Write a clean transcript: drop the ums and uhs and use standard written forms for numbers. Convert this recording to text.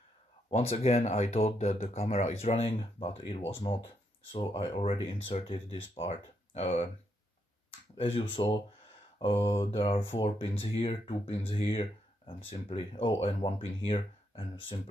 Once again, I thought that the camera is running, but it was not. So I already inserted this part. As you saw, there are 4 pins here, 2 pins here, and simply, oh, and 1 pin here, and simply.